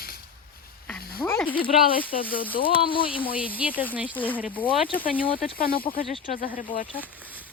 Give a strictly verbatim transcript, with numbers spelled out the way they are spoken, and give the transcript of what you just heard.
А ну, зібралися додому, і мої діти знайшли грибочок. Анюточка, ну покажи, що за грибочок.